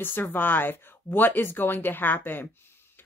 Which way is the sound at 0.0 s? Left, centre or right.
Left.